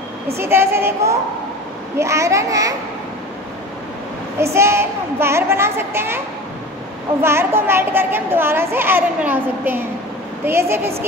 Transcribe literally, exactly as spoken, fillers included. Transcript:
इसी तरह से देखो, ये आयरन है, इसे हम वायर बना सकते हैं और वायर को मेल्ट करके हम दोबारा से आयरन बना सकते हैं। तो ये सिर्फ इसकी।